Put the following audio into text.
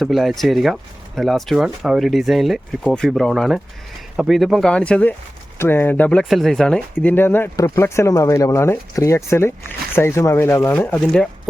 വാട്സപ്പിൽ അയച്ചു തരിക. ലാസ്റ്റ് വൺ ആ ഒരു ഡിസൈനിൽ ഒരു കോഫി ബ്രൗൺ ആണ്. അപ്പോൾ ഇതിപ്പം കാണിച്ചത് XXL സൈസാണ്. ഇതിന്റെ തന്നെ XXXLഉം അവൈലബിൾ ആണ്, 3XL സൈസും അവൈലബിൾ ആണ്. അതിന്റെ